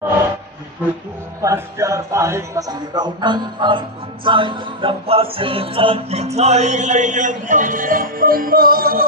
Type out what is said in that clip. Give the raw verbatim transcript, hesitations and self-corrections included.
นี่คือภูมิปัญญาไทยที่เรานั้นภาคภูมิใจนำพาเศรษฐกิจไทยให้ยั่งยืน